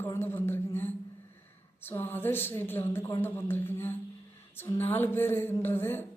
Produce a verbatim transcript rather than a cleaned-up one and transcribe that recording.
குழந்த பிறந்திருக்குங்க. So other ஸ்டேட்டில் வந்து குழந்த பிறந்திருக்குங்க. ஸோ நாலு பேருன்றது.